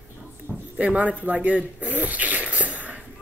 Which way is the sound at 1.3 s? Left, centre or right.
Right.